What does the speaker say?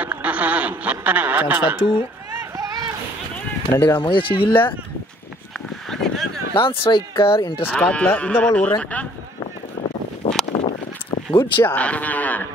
Chance for 2. ரெண்டுக்கான முயற்சி இல்லை. நான் ஸ்ட்ரைக்கர் இன்ட்ரெஸ்ட் காட்டல. இந்த பால் ஒரு run. Good shot.